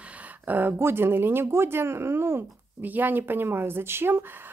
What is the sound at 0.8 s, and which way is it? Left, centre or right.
Speech, right.